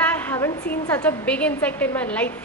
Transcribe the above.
I haven't seen such a big insect in my life.